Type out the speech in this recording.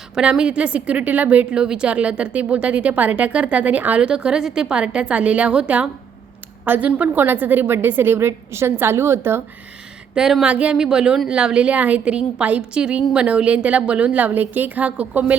पण आम्ही तिथल्या सिक्युरिटीला भेटलो, विचारलं तर ते बोलतात इथे पार्ट्या करतात आणि आलो तर खरंच इथे पार्ट्या चाललेल्या होत्या. अजून पण कोणाचं तरी बड्डे सेलिब्रेशन चालू होतं. तर मागे आम्ही बलून लावलेले आहेत, रिंग, पाईपची रिंग बनवली आणि त्याला बलून लावले. केक हा कोकोमेल.